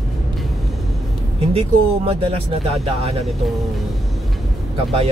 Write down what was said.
Hindi ko madalas nadadaanan itong Kabayan.